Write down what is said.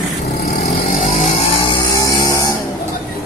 (no speech)